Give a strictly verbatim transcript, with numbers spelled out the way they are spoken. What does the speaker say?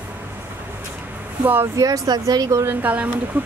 Wow viewers, luxury golden কালারের মধ্যে খুব।